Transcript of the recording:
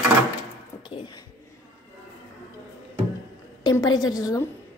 Okay, temperature చూద్దాం.